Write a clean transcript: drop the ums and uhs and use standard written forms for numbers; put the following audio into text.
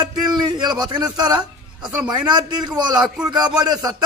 మైనార్టీల్ని ఇలా బతకనిస్తారా? అసలు మైనార్టీలకు వాళ్ళ హక్కులు కాపాడే చట్టం.